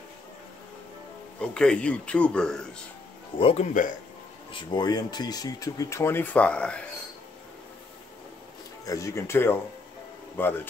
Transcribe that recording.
Okay, YouTubers, welcome back. It's your boy MTC Tukey 25. As you can tell by the